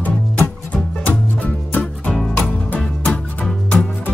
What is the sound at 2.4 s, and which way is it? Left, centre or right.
Music, left.